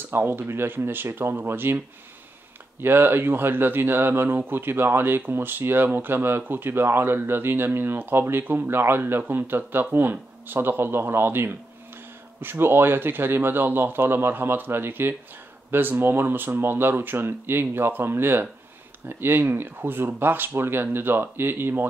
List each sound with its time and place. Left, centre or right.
0.1 s speech: right
2.8 s speech: right